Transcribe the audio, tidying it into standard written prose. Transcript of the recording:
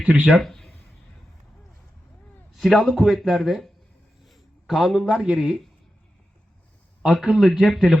Bitireceğim. Silahlı kuvvetlerde kanunlar gereği akıllı cep telefonu.